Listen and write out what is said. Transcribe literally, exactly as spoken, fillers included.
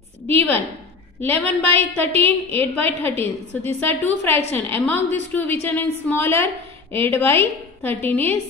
D one, eleven by thirteen, eight by thirteen. So these are two fractions. Among these two, which one is smaller? eight by thirteen is.